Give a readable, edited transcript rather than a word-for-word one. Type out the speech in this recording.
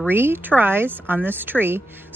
Three tries on this tree.